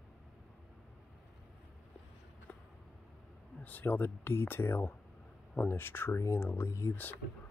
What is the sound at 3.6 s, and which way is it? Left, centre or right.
Speech, left.